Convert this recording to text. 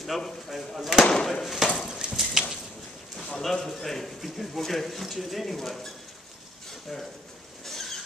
Nope, I love the fake. I love the fake because we're going to teach it anyway. There.